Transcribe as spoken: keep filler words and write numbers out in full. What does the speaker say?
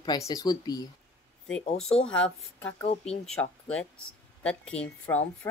Prices would be. They also have cacao bean chocolates that came from France.